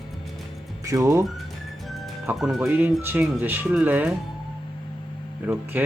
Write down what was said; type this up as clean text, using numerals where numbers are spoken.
View 바꾸는 거 1인칭 이제 실내 이렇게.